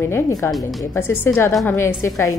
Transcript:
इन्हें निकाल लेंगे। बस इससे ज़्यादा हमें इसे फ्राई।